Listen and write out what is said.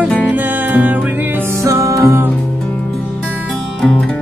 Ordinary song.